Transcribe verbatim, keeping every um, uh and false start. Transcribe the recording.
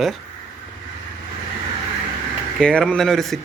കയറുമ്പം തന്നെ ഒരു.